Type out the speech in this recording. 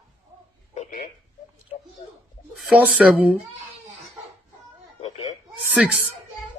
Okay. 47. Okay. 6.